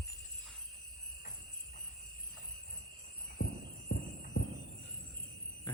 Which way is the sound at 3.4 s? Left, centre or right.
Left.